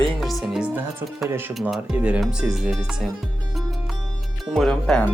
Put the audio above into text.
Beğenirseniz daha çok paylaşımlar ederim sizler için. Umarım beğendirsiniz.